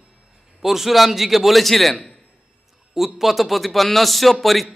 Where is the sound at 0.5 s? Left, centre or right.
Centre.